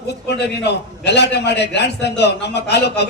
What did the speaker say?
ಕೂತ್ಕೊಂಡು ನೀನು ಗಲಾಟೆ ಮಾಡಿ ಗ್ರಾಂಟ್ಸ್ ತಂದು ನಮ್ಮ ತಾಲೂಕು.